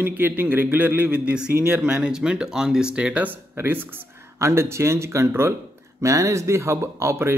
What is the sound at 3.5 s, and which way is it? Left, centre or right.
Speech, right.